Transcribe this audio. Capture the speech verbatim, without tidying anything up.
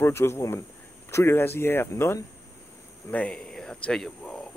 Virtuous woman treated as he hath none. Man, I tell you, boy.